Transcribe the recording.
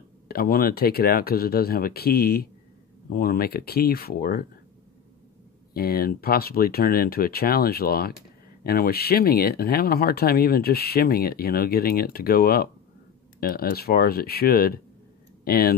I want to take it out because it doesn't have a key. I want to make a key for it and possibly turn it into a challenge lock. And I was shimming it and having a hard time even just shimming it, you know, getting it to go up as far as it should. And